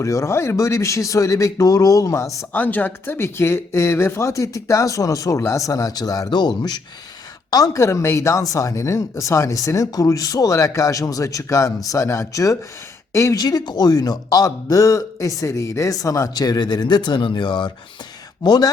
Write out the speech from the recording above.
Soruyor. Hayır, böyle bir şey söylemek doğru olmaz. Ancak tabii ki vefat ettikten sonra sorulan sanatçılar da olmuş. Ankara Meydan sahnesinin kurucusu olarak karşımıza çıkan sanatçı Evcilik Oyunu adlı eseriyle sanat çevrelerinde tanınıyor. Modern